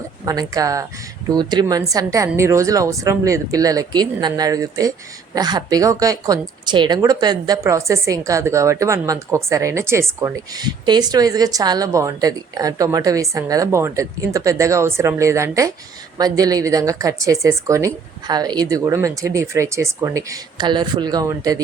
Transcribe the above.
మనకి 2-3 మంత్స్ అంటే అన్ని రోజులు అవసరం లేదు పిల్లలకి. నన్ను అడిగితే హ్యాపీగా ఒక కొంచెం చేయడం కూడా పెద్ద ప్రాసెస్ ఏం కాదు కాబట్టి 1 మంత్కి ఒకసారి అయినా చేసుకోండి. టేస్ట్ వైజ్గా చాలా బాగుంటుంది. టొమాటో వేసాం కదా, బాగుంటుంది. ఇంత పెద్దగా అవసరం లేదంటే మధ్యలో ఈ విధంగా కట్ చేసేసుకొని ఇది కూడా మంచిగా డీప్ ఫ్రై చేసుకోండి. కలర్ఫుల్గా ఉంటుంది.